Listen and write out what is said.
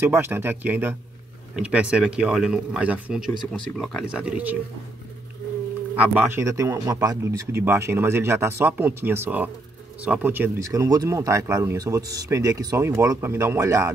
Bastante aqui ainda. A gente percebe aqui, ó, olhando mais a fundo, deixa eu ver se eu consigo localizar direitinho. Abaixo ainda tem uma parte do disco de baixo ainda, mas ele já tá só a pontinha só, ó. Só a pontinha do disco. Eu não vou desmontar, é claro, eu só vou suspender aqui só o invólucro para me dar uma olhada.